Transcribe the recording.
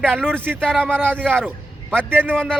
అల్లూరి సీతారామరాజు గారు 1800.